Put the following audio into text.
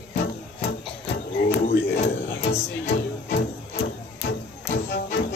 Oh yeah. I can see you.